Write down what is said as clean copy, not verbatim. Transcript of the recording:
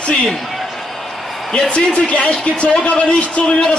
Ziehen. Jetzt sind sie gleich gezogen, aber nicht so, wie wir das